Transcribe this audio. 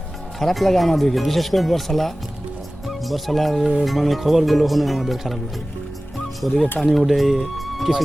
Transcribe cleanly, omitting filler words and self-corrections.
খারাপ লাগে আমাদেরকে, বিশেষ করে বরসালার মানে খবরগুলো শুনে আমাদের খারাপ লাগে। ওদিকে পানি উঠে কিছু।